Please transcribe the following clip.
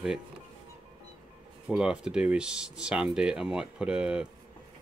It. All I have to do is sand it. I might put a